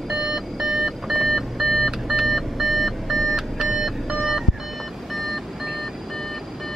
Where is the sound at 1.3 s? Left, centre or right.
Centre.